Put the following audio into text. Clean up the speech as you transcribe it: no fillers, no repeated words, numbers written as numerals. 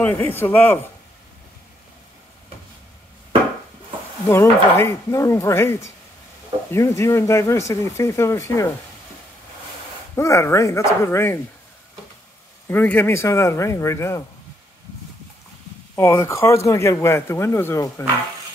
Many things to love. No room for hate, no room for hate. Unity in diversity, faith over fear. Look at that rain, that's a good rain. I'm gonna get me some of that rain right now. Oh, the car's gonna get wet, the windows are open.